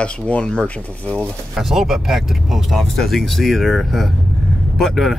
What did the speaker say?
That's one merchant fulfilled. That's a little bit packed at the post office, as you can see there. But doing